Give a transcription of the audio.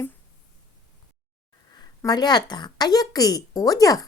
Малята, а який одяг